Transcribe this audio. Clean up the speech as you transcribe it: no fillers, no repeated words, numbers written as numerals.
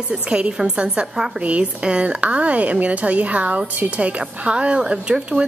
It's Katie from Sunset Properties, and I am going to tell you how to take a pile of driftwood.